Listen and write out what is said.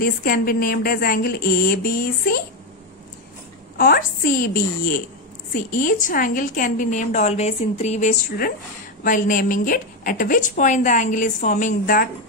This can be named as angle ABC or CBA. See, each angle can be named always in three ways, children. While naming it, at which point the angle is forming, that